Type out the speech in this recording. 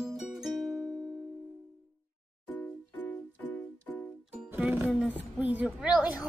I'm gonna squeeze it really